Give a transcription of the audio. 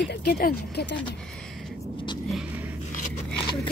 Get down there. Get down there.